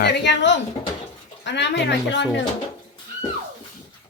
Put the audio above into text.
เสร็จหรือยังลุง เอาน้ำให้หน่อยแกลลอนหนึ่ง